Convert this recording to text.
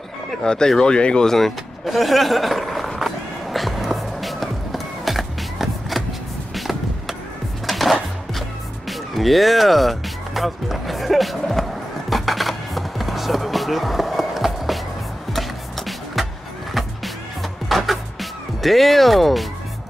I thought you rolled your ankle or something. Yeah. That was good. Shove it, little dude. Damn.